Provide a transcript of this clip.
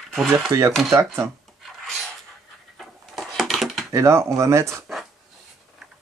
Pour dire qu'il y a contact. Et là, on va mettre.